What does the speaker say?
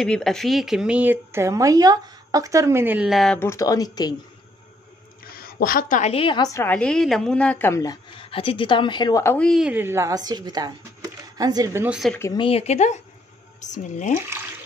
بيبقى فيه كمية مية أكتر من البرتقان التاني. وحط عليه عصر عليه ليمونه كاملة، هتدي طعم حلو قوي للعصير بتاعنا. هنزل بنص الكمية كده، بسم الله.